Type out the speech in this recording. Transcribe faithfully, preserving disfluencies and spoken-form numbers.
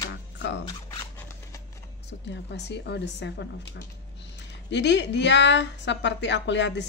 Pentacle. Maksudnya apa sih? Oh, the Seven of Cups. Jadi dia seperti aku lihat di